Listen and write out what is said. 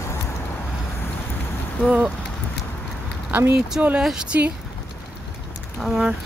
তো আমি চলে আসছি আমার।